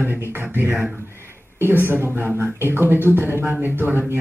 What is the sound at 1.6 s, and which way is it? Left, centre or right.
Speech, right.